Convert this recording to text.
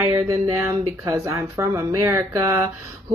Than them because I'm from America.